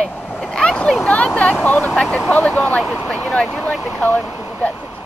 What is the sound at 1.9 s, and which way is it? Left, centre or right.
Speech, centre.